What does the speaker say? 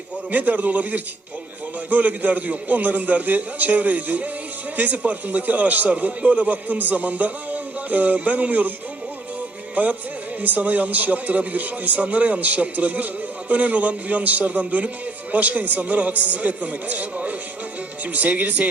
Ne derdi olabilir ki? Böyle bir derdi yok. Onların derdi çevreydi. Gezi Parkı'ndaki ağaçlardı. Böyle baktığımız zaman da ben umuyorum hayat insana yanlış yaptırabilir, insanlara yanlış yaptırabilir. Önemli olan bu yanlışlardan dönüp başka insanlara haksızlık etmemektir. Şimdi sevgili seyirciler.